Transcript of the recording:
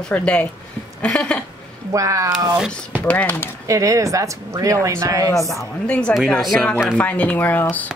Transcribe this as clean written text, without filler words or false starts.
For a day. Wow. It's brand new. It is. That's really nice. I love that one. Things like that you're not going to find anywhere else.